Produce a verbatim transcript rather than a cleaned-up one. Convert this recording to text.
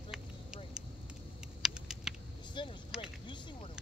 Straight to the grave. The sinner's grave. You see where the